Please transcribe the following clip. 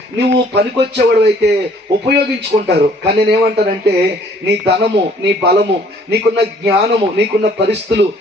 నువ్వు పనికొచ్చేవాడు అయితే ఉపయోగించుకుంటారు. కానీ నేనేమంటానంటే నీ ధనము, నీ బలము, నీకున్న జ్ఞానము, నీకున్న పరిస్థితులు.